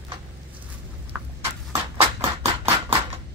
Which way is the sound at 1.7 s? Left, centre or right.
Right.